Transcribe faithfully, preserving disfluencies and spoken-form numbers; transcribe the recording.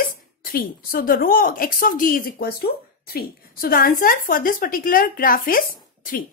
three. So the row x of g is equals to three. So the answer for this particular graph is three.